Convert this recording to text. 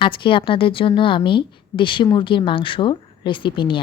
আজকে আপনাদের জন্য আমি দেশি মুরগির মাংস রেসিপি নিয়ে।